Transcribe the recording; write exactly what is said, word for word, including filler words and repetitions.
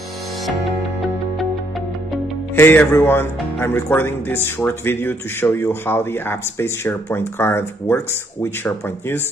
Hey everyone, I'm recording this short video to show you how the Appspace SharePoint card works with SharePoint News.